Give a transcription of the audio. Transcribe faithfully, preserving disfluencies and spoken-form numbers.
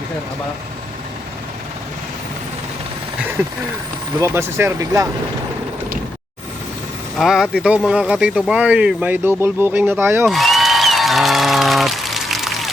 Sir, abala. Lumabas si sir bigla. At ito mga katito bar, may double booking na tayo. At